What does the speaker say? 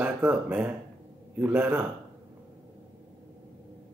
Back up, man. You let up.